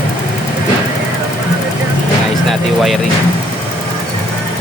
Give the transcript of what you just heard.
Ayos natin yung wiring.